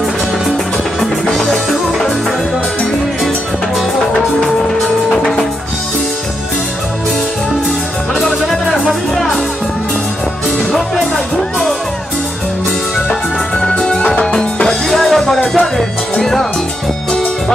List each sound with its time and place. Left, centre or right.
1.2 s music: centre
4.4 s music: centre
9.1 s music: centre
10.7 s music: centre
13.7 s music: left